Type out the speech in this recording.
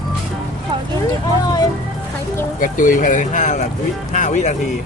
ขอกินดิอร่อยขอกิน กระจุยภายใน5 วินาที